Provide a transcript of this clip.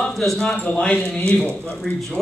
Love does not delight in evil, but rejoices.